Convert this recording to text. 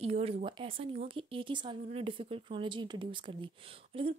Years हुआ। ऐसा नहीं हुआ कि एक ही साल में उन्होंने difficult chronology introduce कर दी। और अगर